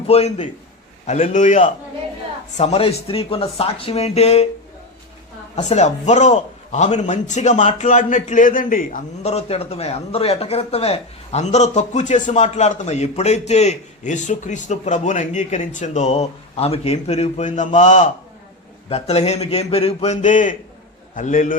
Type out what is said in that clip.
పోయింది. హల్లెలూయా. సమరయ స్త్రీకున్న సాక్ష్యం ఏంటి? అసలు ఎవ్వరో ఆమెను మంచిగా మాట్లాడినట్టు లేదండి. అందరూ తిడతమే, అందరూ ఎటకరిత్తమే, అందరూ తక్కువ చేసి మాట్లాడతామే. ఎప్పుడైతే యేసుక్రీస్తు ప్రభువుని అంగీకరించిందో ఆమెకి ఏం పెరిగిపోయిందమ్మా? బెత్లెహేముకి ఏం పెరిగిపోయింది? హల్లెలూయా.